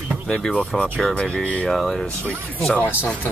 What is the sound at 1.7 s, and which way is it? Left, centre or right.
Speech, centre.